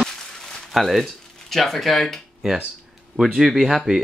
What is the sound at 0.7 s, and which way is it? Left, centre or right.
Speech, centre.